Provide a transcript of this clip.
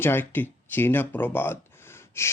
যা একটি চীনা প্রবাদ।